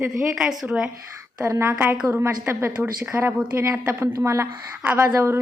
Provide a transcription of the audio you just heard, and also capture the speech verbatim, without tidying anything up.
हे काय सुरू आहे? तर ना काय करू, माझी तब्येत थोडीशी खराब होती आणि आत्ता पण तुम्हाला आवाजावरून.